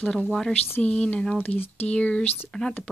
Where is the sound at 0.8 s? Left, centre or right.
Centre.